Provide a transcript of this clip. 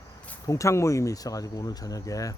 동창 모임이 있어가지고 오늘 저녁에.